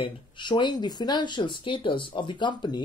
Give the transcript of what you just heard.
Showing the financial status of the company.